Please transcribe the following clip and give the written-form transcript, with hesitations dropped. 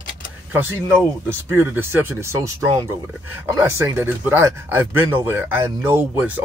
Because he know the spirit of deception is so strong over there. I'm not saying that is, but I've been over there. I know what's